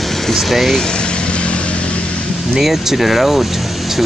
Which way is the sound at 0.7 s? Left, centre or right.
Left.